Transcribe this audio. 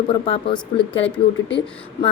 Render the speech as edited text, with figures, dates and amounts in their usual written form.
அப்புறம் பாப்பாவை ஸ்கூலுக்கு கிளப்பி விட்டுட்டு.